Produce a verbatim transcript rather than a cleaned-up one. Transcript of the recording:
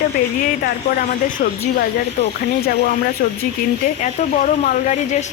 পেরিয়েই তারপর আমাদের সবজি বাজার, তো ওখানেই যাব আমরা সবজি কিনতে। এত বড় মালগাড়ি যে।